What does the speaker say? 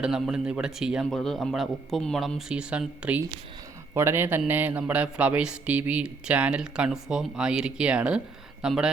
നമ്മളിന്ന് ഇവിടെ ചെയ്യാൻ പോകുന്നത് നമ്മുടെ ഉപ്പും മുളകും സീസൺ 3 ഉടനെ തന്നെ നമ്മുടെ flowers TV channel confirm ആയിരിക്കുകയാണ്. നമ്മുടെ.